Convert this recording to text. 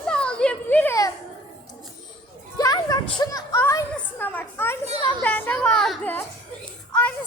Ağlayabilirim. Gel bak şunun aynısına bak. Aynısından bende vardı. Aynısı.